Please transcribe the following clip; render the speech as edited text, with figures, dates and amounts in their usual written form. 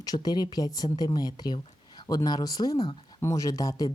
4-5 см. Одна рослина може дати.